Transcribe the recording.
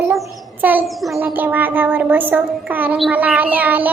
चल मला त्या वाघावर बसव, कारण मला आल्या आल्या.